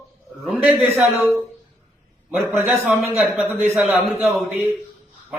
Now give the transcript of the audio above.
రెండే దేశాలు మరి ప్రజాస్వామ్యంగా అతిపెద్ద దేశాలు అమెరికా ఒకటి.